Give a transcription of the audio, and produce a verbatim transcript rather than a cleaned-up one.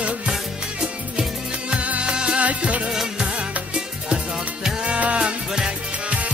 Men nima ko'ribman azobdan bo'lak.